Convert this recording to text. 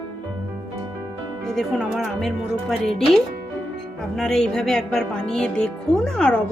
এই দেখুন আমার আমের মোরব্বা রেডি। আপনারা এইভাবে একবার বানিয়ে দেখুন আর।